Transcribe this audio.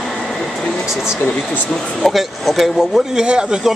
3X, it's gonna be too small for you. Okay. Well, what do you have that's going